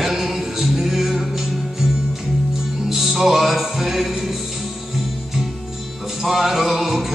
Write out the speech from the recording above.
End is near, and so I face the final.